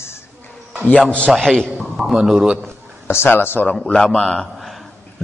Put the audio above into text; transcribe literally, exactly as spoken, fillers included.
yang sahih menurut salah seorang ulama.